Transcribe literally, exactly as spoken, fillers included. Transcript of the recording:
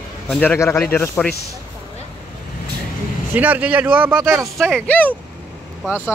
Banjarnegara Kalideres Poris. Sinar Jaya dua empat R C. Pasar.